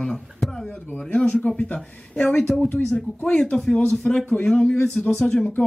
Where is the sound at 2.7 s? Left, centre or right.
Left.